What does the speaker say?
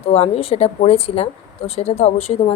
তো আমিও সেটা পরেছিলাম। তো সেটা তো অবশ্যই তোমার।